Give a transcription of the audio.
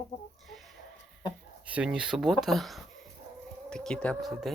Сьогодні субота, такий теплий день.